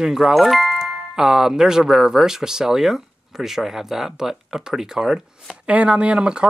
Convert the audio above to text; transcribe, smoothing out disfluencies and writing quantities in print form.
Growlithe. There's a rare reverse, Cresselia. Pretty sure I have that, but a pretty card. And on the end of my card.